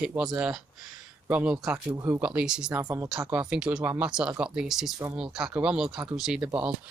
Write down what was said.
It was Romelu Lukaku who got the assist now from Lukaku. I think it was Juan Mata that got the assist from Lukaku. Romelu Lukaku see the ball.